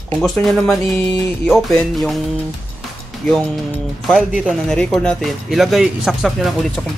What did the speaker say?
Kung gusto niyo naman i-open yung file dito na na-record natin, ilagay, isaksak niyo lang ulit sa